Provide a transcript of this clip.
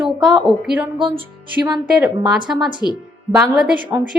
চৌকা ও কিরণগঞ্জ সীমান্তের মাঝামাঝি বাংলাদেশ অংশে।